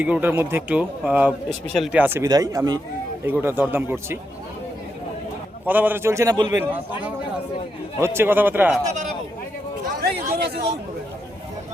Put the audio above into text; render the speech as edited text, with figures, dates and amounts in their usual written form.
এই গরুটার মধ্যে একটু স্পেশালিটি আছে বিধায় আমি এই গরুটার দরদাম করছি। কথাবার্তা চলছে না বলবেন? হচ্ছে কথাবার্তা।